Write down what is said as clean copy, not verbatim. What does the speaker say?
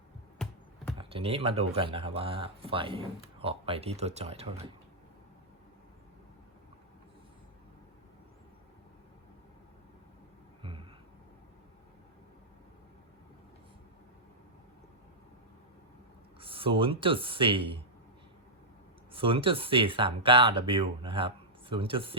ทีนี้มาดูกันนะครับว่าไฟออกไปที่ตัวจอยเท่าไหร่ 0.4 0.439 W นะครับ